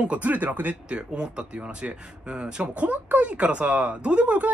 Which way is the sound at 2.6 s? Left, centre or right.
Right.